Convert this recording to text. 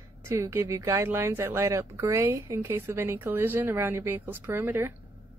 To give you guidelines that light up gray in case of any collision around your vehicle's perimeter.